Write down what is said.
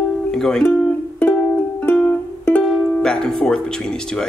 And going back and forth between these two